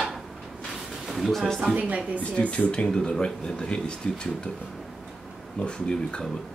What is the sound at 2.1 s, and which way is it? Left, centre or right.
Speech, left.